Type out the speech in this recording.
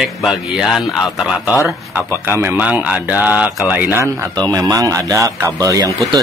Cek bagian alternator, apakah memang ada kelainan atau memang ada kabel yang putus.